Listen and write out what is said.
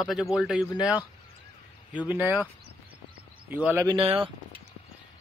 पे जो बोल्ट है यू भी नया, यू भी नया, यू वाला भी नया।